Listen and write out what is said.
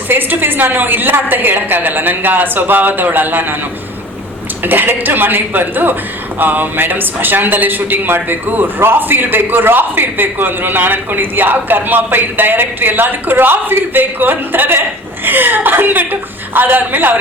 Face to face ನಾನು ಇಲ್ಲ ಅಂತ ಹೇಳಕ್ಕಾಗಲ್ಲ, ನನ್ಗೆ ಆ ಸ್ವಭಾವದವಳಲ್ಲ ನಾನು. ಡೈರೆಕ್ಟರ್ ಮನೆಗೆ ಬಂದು, "ಮೇಡಮ್, ಸ್ಮಶಾನದಲ್ಲೇ ಶೂಟಿಂಗ್ ಮಾಡಬೇಕು, ರಾ ಫೀಲ್ ಬೇಕು, ರಾ ಫೀಲ್ ಬೇಕು" ಅಂದ್ರು. ನಾನು ಅನ್ಕೊಂಡಿದ್ದು, ಯಾವ ಕರ್ಮಪ್ಪ ಇದು, ಡೈರೆಕ್ಟ್ರ್ ಎಲ್ಲದಕ್ಕೂ ರಾ ಫೀಲ್ ಬೇಕು ಅಂತಾರೆ ಅಂದ್ಬಿಟ್ಟು. ಅದಾದ್ಮೇಲೆ ಅವ್ರು.